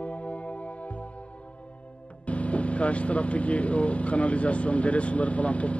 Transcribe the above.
Karşı taraftaki o kanalizasyon, dere suları falan.